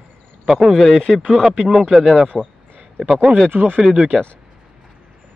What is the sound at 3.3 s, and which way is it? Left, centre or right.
Speech, right.